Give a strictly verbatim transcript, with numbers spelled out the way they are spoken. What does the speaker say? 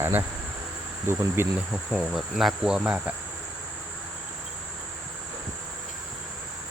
นะ ดูมันบินเลยโอ้โหแบบน่ากลัวมากอะ